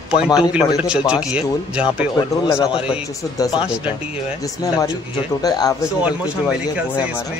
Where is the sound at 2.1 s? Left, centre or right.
Centre.